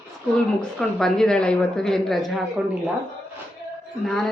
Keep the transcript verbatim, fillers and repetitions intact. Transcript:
School ಮುಗಿಸ್ಕೊಂಡು ಬಂದಿದ್ದಾಳೆ ಇವತ್ತು, ಏನು ರಜೆ ಹಾಕ್ಕೊಂಡಿಲ್ಲ. ನಾನು.